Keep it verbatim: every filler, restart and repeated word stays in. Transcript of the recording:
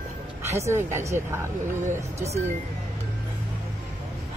还是很感谢他，就是就是。